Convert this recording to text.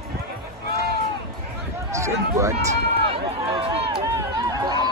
Said what?